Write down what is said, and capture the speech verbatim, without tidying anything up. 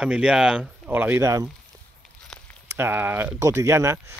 Familiar o la vida uh, cotidiana.